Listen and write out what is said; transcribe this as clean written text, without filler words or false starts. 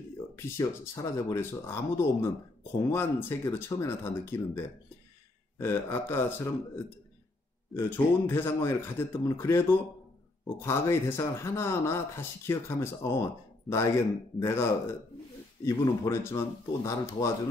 빛이 사라져 버려서 아무도 없는 공허한 세계로 처음에는 다 느끼는데, 아까처럼 좋은 대상관계를 가졌던 분은 그래도 과거의 대상을 하나하나 다시 기억하면서 나에겐 내가 이분은 보냈지만 또 나를 도와주는.